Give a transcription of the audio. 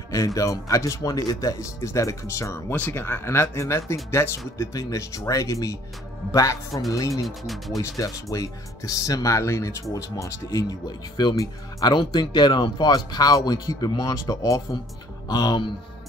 And I just wonder if that is that a concern. Once again, I think that's what the thing that's dragging me back from leaning Cool Boy Steph's way to semi-leaning towards Monster Inoue. You feel me? I don't think that far as power and keeping Monster off him,